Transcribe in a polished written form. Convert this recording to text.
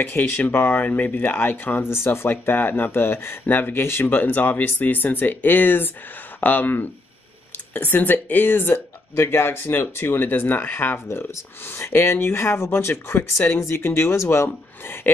Navigation bar and maybe the icons and stuff like that, not the navigation buttons, obviously, since it is the Galaxy Note 2 and it does not have those. And you have a bunch of quick settings you can do as well.